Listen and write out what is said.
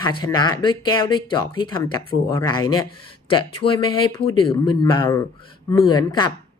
าชนะด้วยแก้วด้วยจอกที่ทำจากฟลูออไรด์เนี่ยจะช่วยไม่ให้ผู้ดื่มมึนเมา เหมือนกับ